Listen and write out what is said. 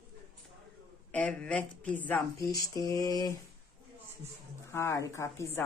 Evet, pizzam pişti. Harika pizza.